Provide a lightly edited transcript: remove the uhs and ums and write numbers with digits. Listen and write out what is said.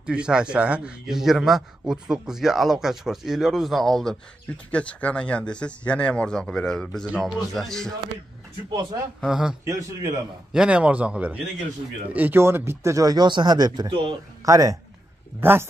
780 20 39 ga aloqa chiqarsiz. Elyor o'zidan oldin YouTube'ga chiqqan ekan desangiz, yana ham arzon qilib beradi bizni nomimizdan chiqsa. Jup olsa, kelishtirib beraman. Yana ham arzon qilib beradi. Yana kelishtirib beraman. Ikkovini bitta joyga olsa, ha deb turing. Qarang.